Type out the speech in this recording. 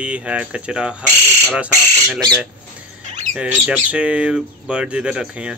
है कचरा, वो सारा साफ़ होने लगा है जब से बर्ड्स इधर रखे हैं।